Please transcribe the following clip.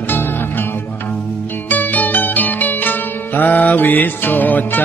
Rawang. Tawi.